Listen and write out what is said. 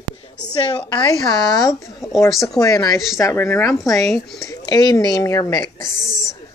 So I have, or Sequoia and I, she's out running around playing, a Name Your Mix.